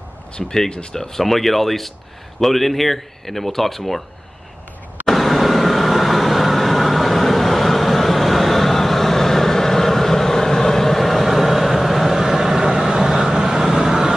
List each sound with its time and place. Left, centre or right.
0.4 s speech: centre
1.2 s speech: centre
5.0 s vehicle: centre; by 14.1 s right